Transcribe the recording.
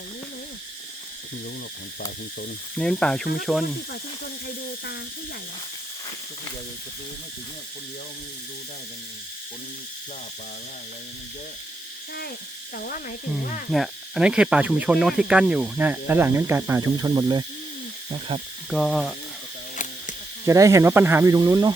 รู้ไหม ไม่รู้หรอกของป่าชุมชน นี่เป็นป่าชุมชน ป่าชุมชนใครดูตาผู้ใหญ่เหรอ ก็ผู้ใหญ่จะดูไม่ถึงเนี่ยคนเดียวไม่ดูได้ยังไงคนล่าป่าล่าอะไรมันเยอะ ใช่ แต่ว่าหมายถึงว่า เนี่ย อันนั้นเขตป่าชุมชนเนาะที่กั้นอยู่นะด้านหลังนั้นกลายป่าชุมชนหมดเลยนะครับ ก็ จะได้เห็นว่าปัญหาอยู่ตรงนู้นเนาะ